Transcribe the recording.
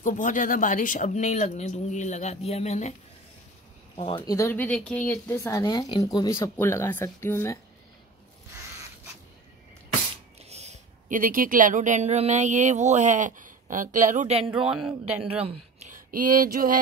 को बहुत ज़्यादा बारिश अब नहीं लगने दूंगी, लगा दिया मैंने। और इधर भी देखिए ये इतने सारे हैं, इनको भी सबको लगा सकती हूँ मैं। ये देखिए क्लेरोडेंड्रम है, ये वो है क्लेरोडेंड्रॉन डेंड्रम, ये जो है।